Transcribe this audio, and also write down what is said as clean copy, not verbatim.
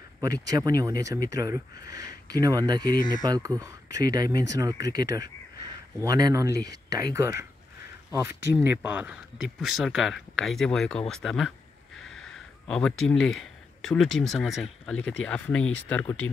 परीक्षा पनि हुनेछ मित्रहरू। किन भन्दाखेरि नेपालको three dimensional cricketer, one and only tiger of team Nepal Dipu Sarkar घाइते भएको अवस्थामा अब टिमले ठुलो टिमसँग चाहिँ अलिकति आफ्नै स्तरको टिम।